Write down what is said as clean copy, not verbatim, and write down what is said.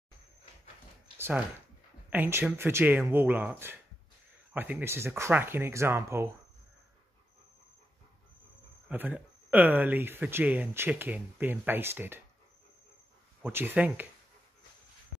So, ancient Fijian wall art. I think this is a cracking example of an early Fijian chicken being basted. What do you think?